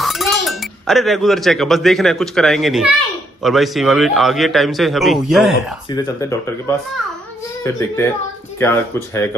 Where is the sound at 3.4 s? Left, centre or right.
Centre.